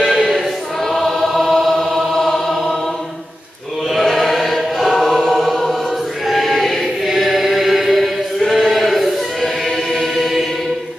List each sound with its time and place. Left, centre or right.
0.0 s choir: centre
2.1 s chant: centre
3.9 s choir: centre
10.1 s chant: centre